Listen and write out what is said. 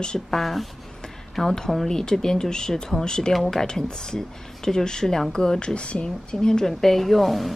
是8，然后同理这边就是从10.5改成7，这就是两个纸型。今天准备用。